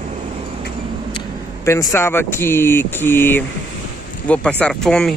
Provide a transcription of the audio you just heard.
Pensava que vou passar fome.